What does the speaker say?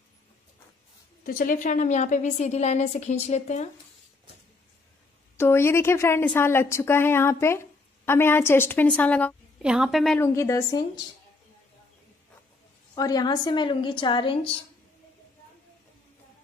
तो चलिए फ्रेंड, हम यहाँ पे भी सीधी लाइन ऐसे खींच लेते हैं। तो ये देखिए फ्रेंड, निशान लग चुका है यहाँ पे। अब मैं यहाँ चेस्ट पे निशान लगाऊँ। यहाँ पे मैं लूँगी 10 इंच और यहाँ से मैं लूँगी 4 इंच।